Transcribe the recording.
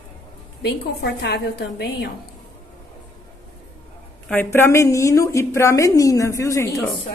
Bem confortável também, ó. Aí, pra menino e pra menina, viu, gente? Isso,